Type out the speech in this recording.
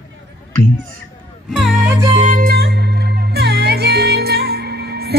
Prince.